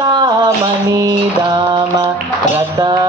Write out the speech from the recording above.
Mani Dhama Rata.